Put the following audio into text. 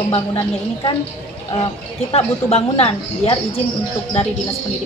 Pembangunannya ini kan kita butuh bangunan biar izin untuk dari Dinas Pendidikan.